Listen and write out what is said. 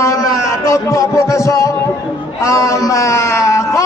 Dr. Professor.